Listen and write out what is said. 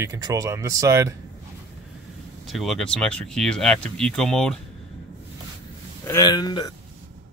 Controls on this side. Take a look at some extra keys, active eco mode. And